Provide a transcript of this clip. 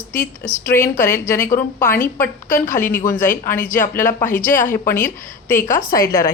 व्यवस्थित स्ट्रेन करेल, जेणेकरून पाणी पटकन खाली निघून जाईल आणि जे आपल्याला पाहिजे आहे पनीर ते एका साईडला राहील.